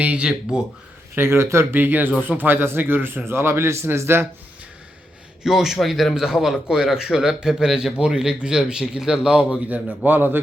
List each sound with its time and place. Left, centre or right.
0.0 s speech: right
0.3 s a man's voice: centre
1.1 s speech: right
1.7 s a man's voice: right
5.4 s a man's voice: centre
9.6 s a man's voice: right